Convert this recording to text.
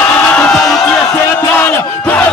Eu falo que essa é a tralha.